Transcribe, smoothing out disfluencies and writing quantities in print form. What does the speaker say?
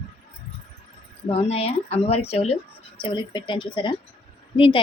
బాగున్నాయా అమ్మవారికి చెవులకి పెట్టాను చూసారా? నేను.